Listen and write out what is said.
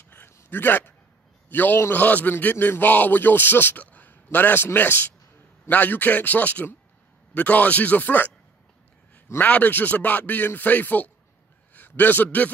You got your own husband getting involved with your sister. Now that's mess. Now you can't trust him because he's a flirt. Marriage is about being faithful. There's a difference.